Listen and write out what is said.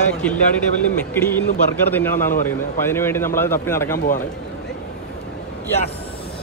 കില്ലാടി ടേബിളിൽ മെക്കടിന്ന് ബർഗർ തിന്നണമെന്നാണ് പറയുന്നത്. അപ്പോൾ അതിനുവേണ്ടി നമ്മളത് തപ്പി നടക്കാൻ പോവാണ്. യെസ്.